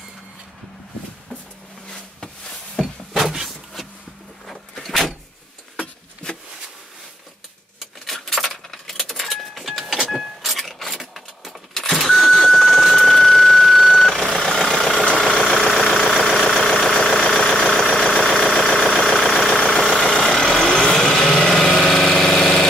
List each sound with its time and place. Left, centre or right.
2.2 s a sound: centre
3.1 s a sound: centre
4.5 s a sound: centre
8.1 s keys jangling: centre
10.0 s vehicle: centre
12.0 s car: centre
12.4 s vehicle: centre
15.8 s engine: centre
18.5 s vehicle: centre
19.0 s engine: centre
19.5 s vehicle: centre
21.2 s light engine: centre
21.8 s engine: centre